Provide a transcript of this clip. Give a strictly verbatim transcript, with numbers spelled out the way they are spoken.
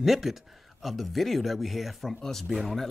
Snippet of the video that we had from us being on that.